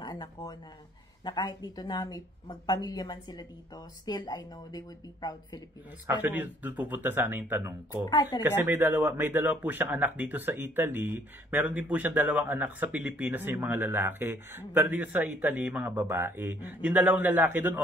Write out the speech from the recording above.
Anak ko na kahit dito na may magpamilya man sila dito, still I know they would be proud Filipinos. Actually, doon pupunta sana yung tanong ko. Ah, talaga? Kasi may dalawa po siyang anak dito sa Italy. Meron din po siyang dalawang anak sa Pilipinas na yung mga lalaki. Pero dito sa Italy, mga babae. Yung dalawang lalaki doon,